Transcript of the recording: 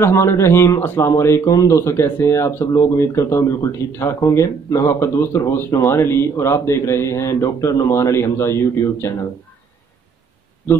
रहमानिर्रहीम। अस्सलाम वालेकुम दोस्तों, कैसे हैं आप सब लोग? उम्मीद करता हूँ बिल्कुल ठीक ठाक होंगे। मैं हूँ आपका दोस्त और होस्ट नुमान अली और आप देख रहे हैं doctor Numan Ali Hamza YouTube channel.